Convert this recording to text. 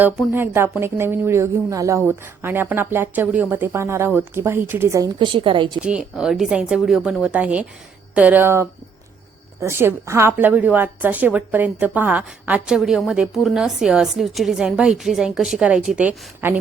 पुन्हा एकदा आपण एक नवीन व्हिडिओ घेऊन आलो आहोत आणि आपण आपल्या आजच्या व्हिडिओमध्ये पाहणार आहोत की बाहीची डिझाईन कशी करायची. जी डिझाईनचा व्हिडिओ बनवत आहे, तर हा आपला व्हिडिओ आजचा शेवटपर्यंत पहा. आजच्या व्हिडिओमध्ये पूर्ण स्लीवची डिझाईन, बाहीची डिझाईन कशी करायची ते आणि.